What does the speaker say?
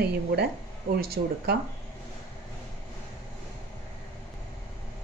നെയ്യും കൂടെ ഒഴിച്ചു കൊടുക്കാം.